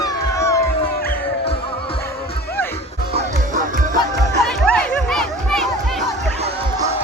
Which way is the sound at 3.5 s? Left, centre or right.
Right.